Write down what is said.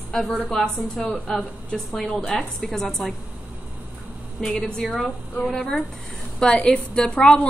a vertical asymptote of just plain old x, because that's like -0 or whatever. But if the problem